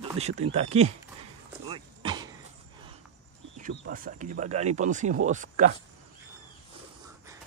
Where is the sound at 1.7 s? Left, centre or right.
Centre.